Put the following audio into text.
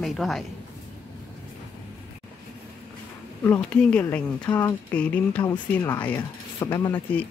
味都係。樂天嘅零卡忌廉溝鮮奶啊，11蚊一支。